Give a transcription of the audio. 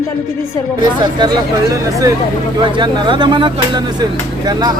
तालुक्यातील सर्व ते सरकारला कळलं नसेल किंवा ज्या नराधमांना कळलं नसेल त्यांना.